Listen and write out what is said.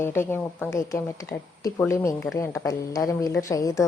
ഒപ്പം കഴിക്കാൻ പറ്റിയ അടിപൊളി മീൻകറിയാണ്. അപ്പോൾ എല്ലാവരും വീട്ടിൽ ട്രൈ ചെയ്ത്.